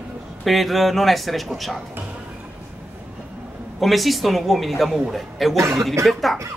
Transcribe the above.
per non essere scocciati. Come esistono uomini d'amore e uomini di libertà,